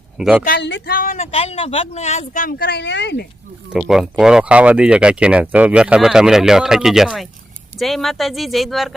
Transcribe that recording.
જો. કાલ નહીં થવાના, કાલના ભાગનું આજ કામ કરાવી લેવાય ને. તો પણ પોરો ખાવા દીજે કાકીને, તો બેઠા બેઠા મને લેવા થાકી ગયા. જય માતાજી, જય દ્વારકા.